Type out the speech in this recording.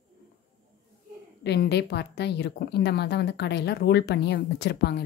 ரெண்டே பார்ட் தான் இருக்கும். இந்த மாதிரி தான் வந்து கடையில் ரோல் பண்ணி வச்சுருப்பாங்க.